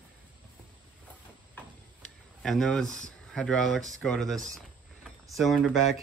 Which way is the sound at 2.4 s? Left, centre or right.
Centre.